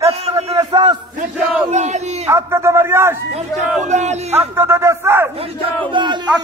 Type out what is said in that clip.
Extrait de naissance. Acte de mariage. Acte de décès.